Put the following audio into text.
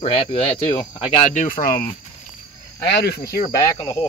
We're happy with that too. I gotta do from here back on the whole